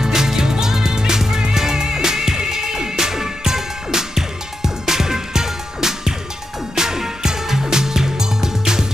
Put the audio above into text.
If you wanna be free.